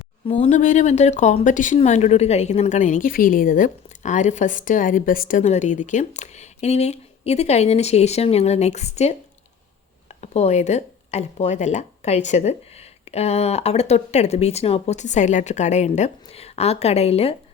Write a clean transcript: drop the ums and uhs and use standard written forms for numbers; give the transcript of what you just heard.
മൂന്ന് പേരും എന്തൊരു കോമ്പറ്റീഷൻ മൈൻഡോടുകൂടി കഴിക്കുന്ന കണക്കാണ് എനിക്ക് ഫീൽ ചെയ്തത്. ആര് ഫസ്റ്റ് ആര് ബെസ്റ്റ് എന്നുള്ള രീതിക്ക്. എനിവേ, ഇത് കഴിഞ്ഞതിന് ശേഷം ഞങ്ങൾ നെക്സ്റ്റ് പോയത്, അല്ല പോയതല്ല, കഴിച്ചത് അവിടെ തൊട്ടടുത്ത് ബീച്ചിന് ഓപ്പോസിറ്റ് സൈഡിലായിട്ടൊരു കടയുണ്ട്. ആ കടയിൽ.